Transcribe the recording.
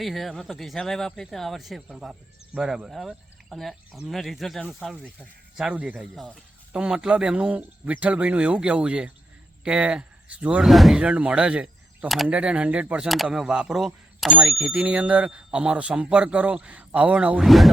છે. અમે તો ગઈ સાલે વાપરી તો આ વર્ષે પણ વાપરી. બરાબર, અને અમને રિઝલ્ટ એનું સારું દેખાય. સારું દેખાય છે. હા. તો મતલબ એમનું વિઠ્ઠલભાઈનું એવું કહેવું છે કે જોરદાર રિઝલ્ટ મળે છે, તો 100 and 100% તમે વાપરો તમારી ખેતીની અંદર, અમારો સંપર્ક કરો, આવો નવું રિઝલ્ટ.